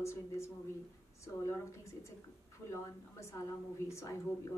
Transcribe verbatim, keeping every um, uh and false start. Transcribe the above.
Also in this movie. So a lot of things, it's a full-on masala movie. So I hope you all.